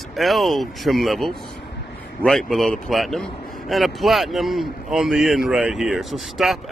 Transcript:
SL trim levels right below the Platinum, and a Platinum on the end right here. So stop